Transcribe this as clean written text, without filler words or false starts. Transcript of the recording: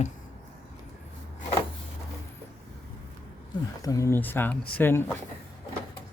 ตรงนี้มี3เส้น